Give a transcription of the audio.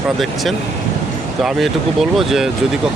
আপনারা দেখছেন। তো আমি এটুকু বলবো যে যদি কখনো